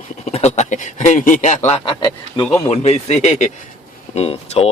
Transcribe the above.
อะไร ไม่มีอะไร หนูก็หมุนไปสิโชว์